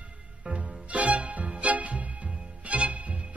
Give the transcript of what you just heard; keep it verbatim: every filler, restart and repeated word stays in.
(no speech)